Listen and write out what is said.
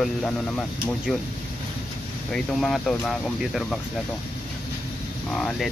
Ano naman, module. So itong mga to, mga computer box na to, mga LED.